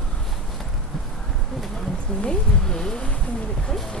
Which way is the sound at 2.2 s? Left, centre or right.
Centre.